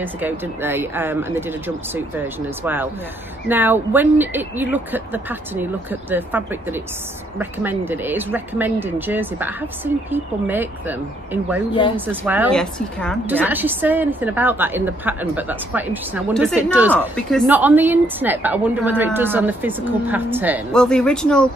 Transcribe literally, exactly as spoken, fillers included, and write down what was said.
Ago, didn't they? Um, and they did a jumpsuit version as well. Yeah. Now, when it, you look at the pattern, you look at the fabric that it's recommended, it is recommending jersey, but I have seen people make them in wovens yeah. as well. Yes, you can. yeah. It doesn't actually say anything about that in the pattern, but that's quite interesting. I wonder if does it, it does. Not? Because not on the internet, but I wonder whether it does on the physical mm. pattern. Well, the original